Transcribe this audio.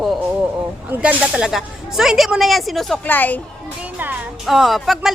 Oo. Ang ganda talaga. So, hindi mo na yan sinusuklay? Hindi na. Oh, pag